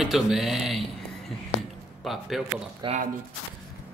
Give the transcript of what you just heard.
Muito bem. Papel colocado.